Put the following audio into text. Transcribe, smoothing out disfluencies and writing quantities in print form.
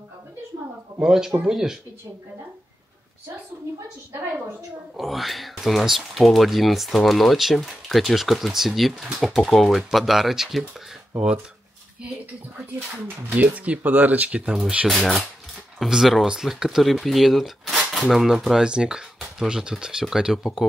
Будешь молоко? Молочко будешь? Печенька, да? Все, суп не хочешь? Давай ложечку. Ой, у нас 10:30 ночи. Катюшка тут сидит, упаковывает подарочки. Вот. Это только детские. Детские подарочки, там еще для взрослых, которые приедут к нам на праздник. Тоже тут все Катя упаковывает.